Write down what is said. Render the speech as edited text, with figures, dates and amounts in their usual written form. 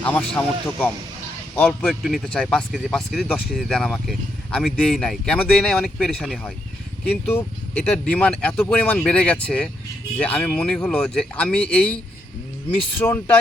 আমার সামর্থ্য কম, অল্প একটু নিতে চাই, 5 KG 5 KG 10 KG দেন আমাকে, আমি দেই নাই। কেন দেই নাই? অনেক পেরেশানি হয়। কিন্তু এটার ডিমান্ড এত পরিমাণ বেড়ে গেছে যে আমি মনে হলো যে আমি এই মিশ্রণটাই।